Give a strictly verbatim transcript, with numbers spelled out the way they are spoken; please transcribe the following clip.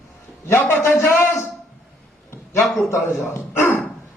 Ya batacağız ya kurtaracağız.